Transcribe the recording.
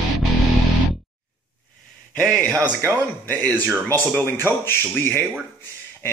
Hey, how's it going? It is your muscle building coach, Lee Hayward.